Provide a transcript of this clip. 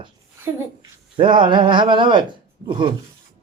Evet. Ya hemen evet.